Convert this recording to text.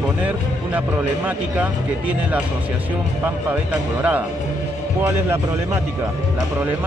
Poner una problemática que tiene la Asociación Pampa Veta Colorada. ¿Cuál es la problemática? La problemática.